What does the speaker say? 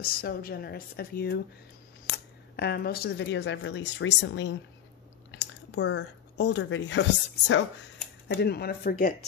So generous of you. Most of the videos I've released recently were older videos, so I didn't want to forget.